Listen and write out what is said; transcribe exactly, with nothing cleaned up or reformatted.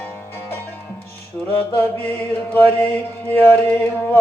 Şurada bir garip yarim.